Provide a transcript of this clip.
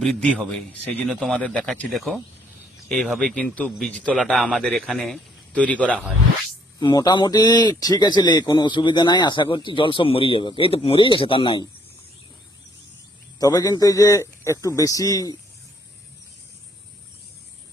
বৃদ্ধি হবে। সেই জন্য তোমাদের দেখাচ্ছি, দেখো এইভাবেই কিন্তু বীজতলাটা আমাদের এখানে তৈরি করা হয়। মোটামুটি ঠিক আছে লে, কোনো অসুবিধা নাই। আশা করছি জল সব মরে যাবে। এই তো মরেই গেছে, তার নাই। তবে কিন্তু এই যে একটু বেশি।